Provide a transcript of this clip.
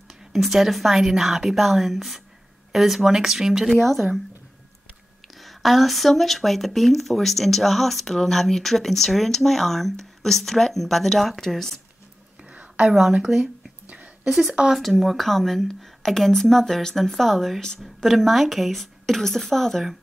Instead of finding a happy balance, it was one extreme to the other. I lost so much weight that being forced into a hospital and having a drip inserted into my arm was threatened by the doctors. Ironically, this is often more common against mothers than fathers, but in my case, it was the father.